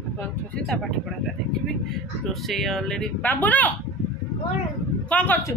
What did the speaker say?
ଉଠୁଛି, ତା ପାଠ ପଢ଼ାଟା ଦେଖିବି। ରୋଷେଇ ଅଲରେଡ଼ି। ବାବୁନୁ, କ'ଣ କରୁଛୁ?